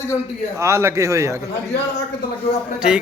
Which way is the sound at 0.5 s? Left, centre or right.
Right.